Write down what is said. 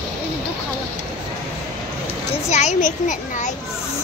This is the color. Lizzie, are you making it nice?